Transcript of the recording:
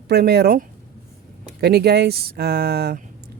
Primero. Kani guys,